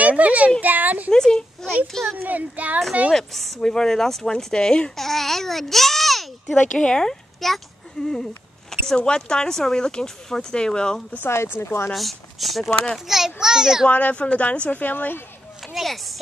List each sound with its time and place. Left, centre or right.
0.0 s a sound: right
0.6 s speech: right
1.1 s speech: centre
2.2 s speech: right
3.1 s a child's voice: centre
4.9 s a child's voice: centre
6.8 s a child's voice: centre
11.2 s speech: left
11.9 s a child's voice: centre
13.8 s speech: left
14.7 s speech: left
15.7 s speech: centre